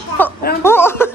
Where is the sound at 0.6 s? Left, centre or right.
Centre.